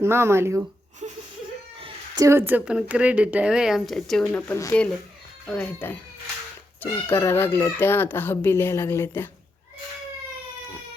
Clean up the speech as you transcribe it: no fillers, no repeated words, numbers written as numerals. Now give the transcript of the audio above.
मामाली हो. चिवचं पण क्रेडिट आहे होय, आमच्या चिवनं पण केले. बघा इथं चिव करायला लागल्या त्या, आता हब्बी लिहायला लागल्या त्या.